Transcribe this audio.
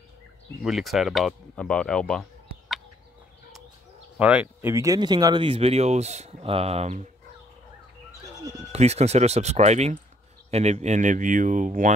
Really excited about Elba. All right, if you get anything out of these videos, please consider subscribing. And if you want